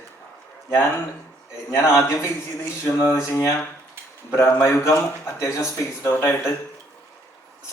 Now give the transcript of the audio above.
ഞാൻ ആദ്യം ഫേസ് ചെയ്ത ഇഷ്യൂ എന്താണെന്ന് വെച്ച് കഴിഞ്ഞാൽ, ഭ്രമയുഗം അത്യാവശ്യം സ്പേസ്ഡ് ഔട്ടായിട്ട്.